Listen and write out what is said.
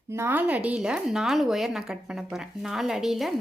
4 அடியில் 4 ஒயர் நான் கட் பண்ண போகிறேன். 4 அடியில்.